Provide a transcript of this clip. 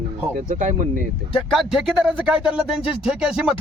हो. त्यांचं काय म्हणणं येते? काय ठेकेदाराचं काय, त्यांना त्यांची ठेक्याशी मतलब.